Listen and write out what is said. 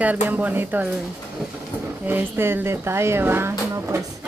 Quedar bien bonito el detalle, va. No, pues.